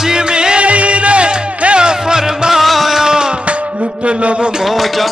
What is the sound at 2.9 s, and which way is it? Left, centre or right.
Music, right.